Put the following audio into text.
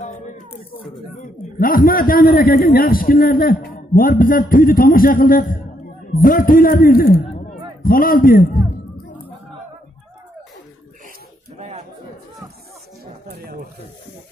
Rahmat Amir akaga, yaxshi kunlarda bor bizlar to'yni tomosha qildik. Zo'r to'ylar berdi. Halol berdi.